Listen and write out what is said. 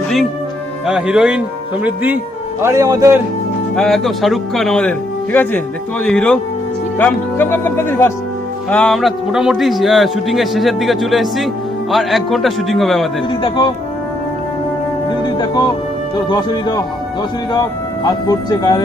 Shooting, heroine সমৃদ্ধি, আর এই আমাদের একদম শাহরুখ খান আমাদের, ঠিক আছে, দেখতে পাচ্ছি hero. Come come come come come fast. আমরা মোটামুটি শুটিং এর শেষের দিকে চলে এসেছি, আর 1 ঘন্টা শুটিং হবে আমাদের। দেখো দেখো, ধোয়া সরিয়ে দাও, ধোয়া সরিয়ে দাও, হাত পড়ছে গায়ে।